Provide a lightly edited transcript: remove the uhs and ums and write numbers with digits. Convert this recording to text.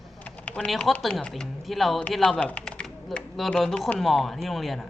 วันนี้โคตรตึงอ่ะติงที่เราแบบ เราโดนทุกคนมองอ่ะที่โรงเรียนอ่ะ